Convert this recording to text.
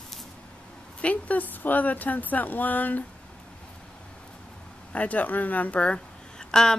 I think this was a 10-cent one. I don't remember.